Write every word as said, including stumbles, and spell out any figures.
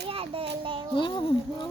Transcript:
อย่าเดินเร็ว อืม